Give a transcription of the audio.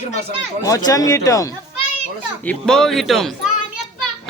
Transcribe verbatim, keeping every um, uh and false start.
மோட்சம் கிட்டும், இப்போ கிட்டும்.